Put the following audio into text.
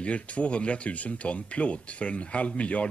200 000 ton plåt för en halv miljard.